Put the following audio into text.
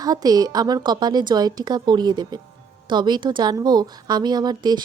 হাতে আমার কপালে জয়টিকা পরিয়ে দেবেন, তবেই তো জানবো আমি আমার দেশ।